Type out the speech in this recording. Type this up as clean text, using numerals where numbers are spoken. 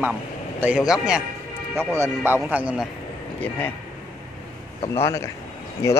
Mầm tùy theo gốc nha, gốc lên bao bản thân nè, anh chị em thấy không? Trong đó nữa kìa, nhiều lắm.